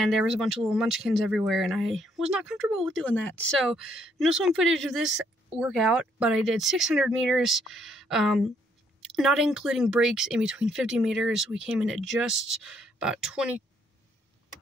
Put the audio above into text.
And there was a bunch of little munchkins everywhere, and I was not comfortable with doing that. So, no swim footage of this workout, but I did 600 meters, not including breaks in between 50 meters. We came in at just about 20.